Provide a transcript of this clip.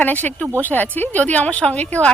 এখানে এসে একটু বসে আছি, যদি আমার সঙ্গে কেউ।